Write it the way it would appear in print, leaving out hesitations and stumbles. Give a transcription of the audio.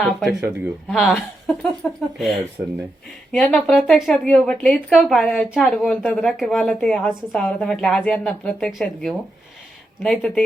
आपण प्रत्यक्षात घेऊ. हा. काय अडचण नाही. यांना प्रत्यक्षात घेऊ म्हटले. इतकं छान बोलतात ना की मला ते हसूच आवडतं. म्हटलं आज यांना प्रत्यक्षात घेऊ, नाही तर ते.